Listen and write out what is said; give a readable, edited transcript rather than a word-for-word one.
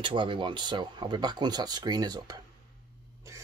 To where we want. So I'll be back once that screen is up.